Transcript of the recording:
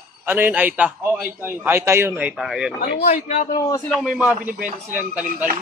Ano yun, Aita? Oh, ay tayo. Aita yun, Aita. Ayan, guys. Ano nga, eh, tinatanong ko sila kung may mga binibenta sila ng talim-talim.